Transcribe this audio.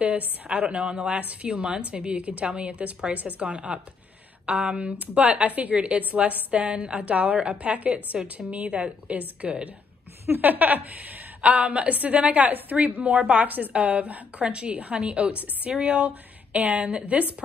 this, I don't know, in the last few months. Maybe you can tell me if this price has gone up. But I figured it's less than $1 a packet. So to me, that is good. So then I got 3 more boxes of Crunchy Honey Oats cereal, and this